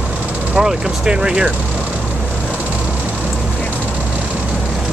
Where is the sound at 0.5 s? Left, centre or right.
Centre.